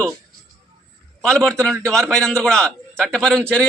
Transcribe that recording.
పాల్పడుతున్నటువంటి వారిపైన అందరూ కూడా చట్టపరమైన చర్యలు.